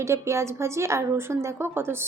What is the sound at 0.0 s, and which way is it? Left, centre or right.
Speech, right.